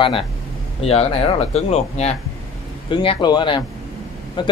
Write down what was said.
Nè. Bây giờ cái này rất là cứng luôn nha, cứng ngắc luôn á anh em. Nó.